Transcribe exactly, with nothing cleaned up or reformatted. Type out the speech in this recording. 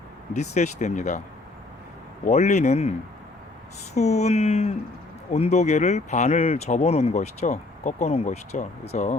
리셋이 됩니다. 원리는 수은 온도계를 반을 접어 놓은 것이죠. 꺾어 놓은 것이죠. 그래서.